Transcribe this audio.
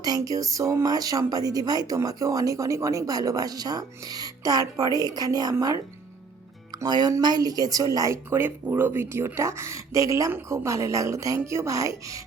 Thank you so much Shampa দিদি ভাই, তোমাকেও অনেক অনেক অনেক ভালোবাসা। তারপরে এখানে আমার অয়ন ভাই লিখেছো, লাইক করে পুরো ভিডিওটা দেখলাম, খুব ভালো লাগলো, thank you ভাই।